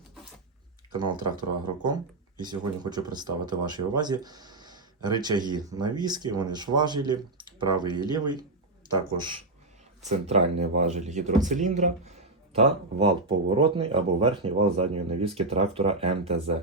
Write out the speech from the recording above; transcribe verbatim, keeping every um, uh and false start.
Канал Трактора Агроком. І сьогодні хочу представити вашій увазі рычаги навіски, вони ж важелі, правий і лівий, також центральний важіль гідроциліндра та вал поворотний або верхній вал задньої навіски трактора М Т З.